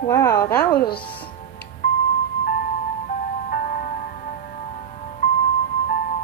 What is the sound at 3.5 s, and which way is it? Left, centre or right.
Music, left.